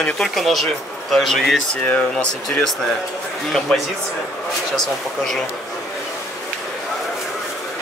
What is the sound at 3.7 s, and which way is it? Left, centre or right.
Speech, centre.